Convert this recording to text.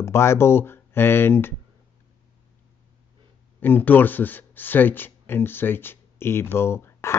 Bible and endorses such and such evil.